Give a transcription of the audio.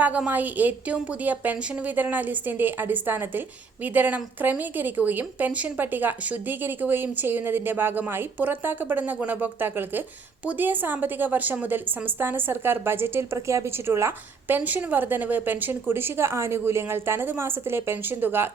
ഭാഗമായി ഏറ്റവും പുതിയ പെൻഷൻ വിതരണ ലിസ്റ്റിന്റെ അടിസ്ഥാനത്തിൽ വിതരണം ക്രമീകരിക്കുകയും പെൻഷൻ പട്ടിക ശുദ്ധീകരിക്കുകയും ചെയ്യുന്നതിന്റെ ഭാഗമായി പുറത്താക്കപ്പെടുന്ന ഗുണഭോക്താക്കൾക്ക് പുതിയ സാമ്പത്തിക വർഷം മുതൽ സംസ്ഥാന സർക്കാർ ബജറ്റിൽ പ്രഖ്യാപിച്ചിട്ടുള്ള പെൻഷൻ വർധനവ്, പെൻഷൻ കുടിശ്ശിക ആനുകൂല്യങ്ങൾ, തനത് മാസത്തിലെ പെൻഷൻ തുക.